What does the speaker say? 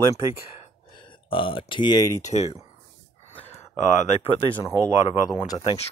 Olympic T82. They put these in a whole lot of other ones. I think.